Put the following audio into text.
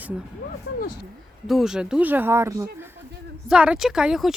Ну, це наш. Дуже, дуже гарно. Ще ми подивимося. Зараз чекай, я хочу.